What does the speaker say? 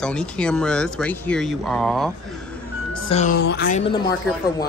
Sony cameras right here, you all. So I am in the market for one.